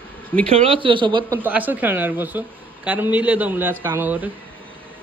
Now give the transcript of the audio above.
मी खेळलो तुझ्यासोबत, पण तो असं खेळणार बसून, कारण मी लय दमलो आज कामावर.